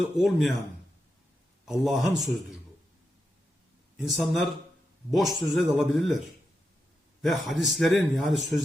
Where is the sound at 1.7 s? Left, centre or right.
Centre.